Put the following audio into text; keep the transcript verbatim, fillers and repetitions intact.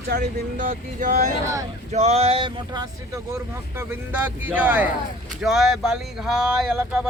বৃন্দ কি জয়, জয় মঠাশ্রিত গৌর ভক্ত বৃন্দ কি জয়, জয় বালিঘাই এলাকা।